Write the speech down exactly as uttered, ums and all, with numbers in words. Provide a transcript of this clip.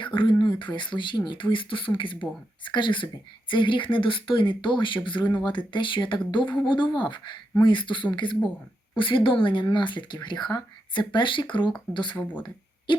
Руйнує твоє служіння і твої стосунки з Богом. Скажи собі, цей гріх недостойний того, щоб зруйнувати те, що я так довго будував, мої стосунки з Богом. Усвідомлення наслідків гріха – це перший крок до свободи. І